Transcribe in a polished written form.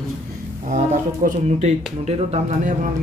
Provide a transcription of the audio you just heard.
তাৰপিছত কৈছোঁ note 8, note 8ৰ দাম জানেই আপোনালোকে।